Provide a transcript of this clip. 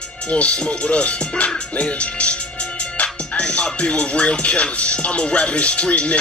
Wanna smoke with us, nigga? I be with real killers. I'm a rapping street nigga.